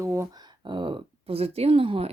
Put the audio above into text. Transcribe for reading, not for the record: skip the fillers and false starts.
До позитивного.